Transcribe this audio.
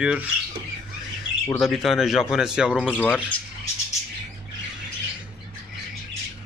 Burada bir tane Japones yavrumuz var.